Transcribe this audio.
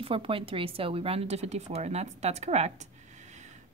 54.3, so we rounded to 54, and that's correct.